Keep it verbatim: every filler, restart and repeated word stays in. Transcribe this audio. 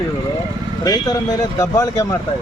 ಇವರು ರೈತರ ಮೇಲೆ ದಬ್ಬಾಳಿಕೆ ಮಾಡ್ತಾ.